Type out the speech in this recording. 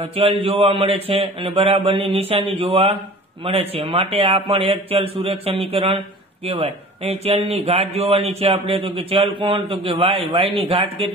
ચલ જોવા મળે છે અને બરાબરની નિશાની જોવા મળે છે. માટે આ પણ એક ચલ સુરેખ સમીકરણ કહેવાય. અહીં ચલની ઘાત જોવાની છે આપણે, તો કે ચલ કોણ? તો કે વાય. વાયની ઘાત કેટલી?